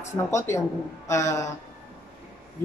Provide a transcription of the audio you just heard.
Ng konti ang